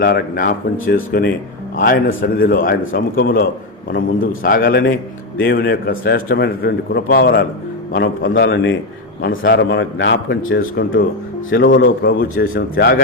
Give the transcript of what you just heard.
జ్ఞాపకం చేసుకుని ఆయన సన్నిధిలో, ఆయన సముఖంలో మనం ముందుకు సాగాలని, దేవుని యొక్క శ్రేష్టమైనటువంటి కృపావరాలు మనం పొందాలని మనసారా మనం జ్ఞాపకం చేసుకుంటూ సిలువలో ప్రభు చేసిన త్యాగ.